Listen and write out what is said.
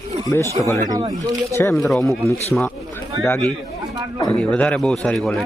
Best quality છે મિત્રો. અમુક મિક્સમાં ડાગી, બાકી વધારે બહુ સારી ક્વોલિટી.